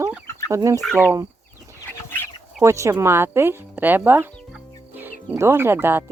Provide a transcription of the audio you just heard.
Ну, одним словом, хоче мати, треба доглядати.